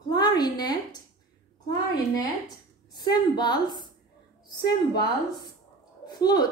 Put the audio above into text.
Clarinet, clarinet, cymbals, cymbals, flute.